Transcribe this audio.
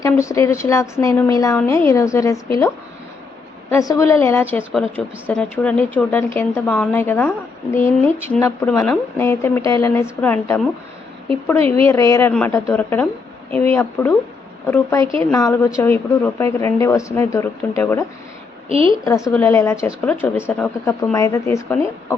Welcome to Sri Ruchi vlogs. నేను మీ లావణ్య. ఈరోజు రెసిపీలో రసగుల్లాలు ఎలా చేసుకోవాలో చూపిస్తాను. చూడండి, చూడడానికి ఎంత బాగున్నాయి కదా. దీన్ని చిన్నప్పుడు మనం నేత మిఠాయిలు అనేసి కూడా అంటాము. ఇప్పుడు ఇవి రేర్ అనమాట దొరకడం. ఇవి అప్పుడు రూపాయికి 4 వచ్చేవి, ఇప్పుడు రూపాయికి 2 వస్తున్నాయి దొరుకుతుంటే కూడా. ఈ రసగుల్లాలు ఎలా చేసుకోవాలో చూపిస్తాను. ఒక కప్పు మైదా తీసుకొని